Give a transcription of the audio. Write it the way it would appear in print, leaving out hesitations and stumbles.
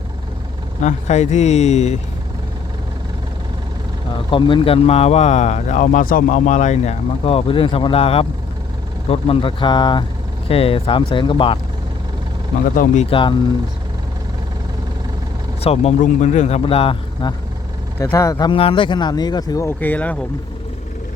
นะใครที่ คอมเมนต์กันมาว่าจะเอามาซ่อมเอามาอะไรเนี่ย มันก็เป็นเรื่องธรรมดาครับ รถมันราคาแค่300,000กว่าบาท มันก็ต้องมีการ ซ่อมบำรุงเป็นเรื่องธรรมดานะ แต่ถ้าทำงานได้ขนาดนี้ก็ถือว่าโอเคแล้วครับผม